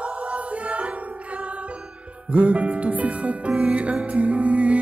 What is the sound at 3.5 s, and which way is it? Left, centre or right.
Music, centre.